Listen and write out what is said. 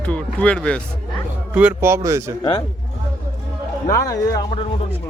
Two এর base, two এর pop রয়েছে। হ্যাঁ, না না, এ আমাদের মতন।